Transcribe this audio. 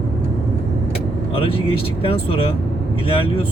Aracı geçtikten sonra ilerliyorsunuz.